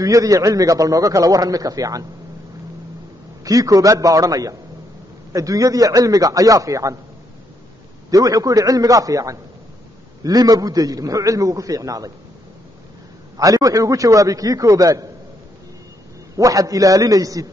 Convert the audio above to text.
Adduunyada iyo cilmiga bal nooga kala warran midka fiican. Kii koobaad baa odhanaya adduunyada iyo cilmiga ayaa fiican. Dee wuxuu ku yidhi cilmigaa fiican. Lima buu de yidhi, muxuu cilmigu ku fiicnaaday? Cali wuxuu ugu jawaabay kii koobaad, waxaad ilaalinaysid.